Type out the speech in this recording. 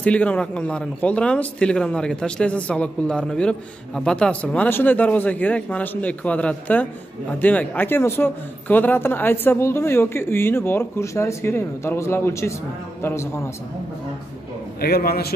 Telegram raqamlarini qoldiramiz. Telegramlariga tashlaysiz, залог pullarini berib, batafsil. Mana shunday darvoza kerak, mana shunday kvadratda. Demak, aka, misol kvadratini aytsa bo'ldimi yoki uyini borib ko'rishlaringiz kerakmi? Darvozalar o'lchaysizmi? Darvozaxonasini. Agar mana shu.